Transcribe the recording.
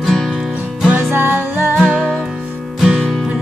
Was I love?